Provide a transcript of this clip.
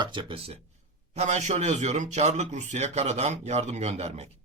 Cephesi. Hemen şöyle yazıyorum. Çarlık Rusya'ya karadan yardım göndermek.